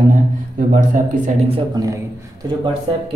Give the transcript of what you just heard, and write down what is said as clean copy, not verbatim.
है, जो व्हाट्सएप की सेटिंग से ओपन आएगी। तो जो व्हाट्सएप।